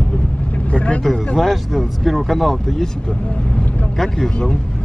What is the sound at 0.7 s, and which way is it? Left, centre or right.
Speech, left.